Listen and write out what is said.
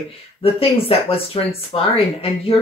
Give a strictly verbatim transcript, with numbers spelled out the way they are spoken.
The things that was transpiring, and you're